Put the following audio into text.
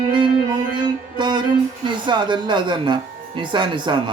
നിൻമുകിൽ തരും നിസ, അതല്ല, അതന്നെ നിസ നിസ.